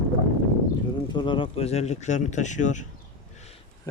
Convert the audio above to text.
Görüntü olarak özelliklerini taşıyor.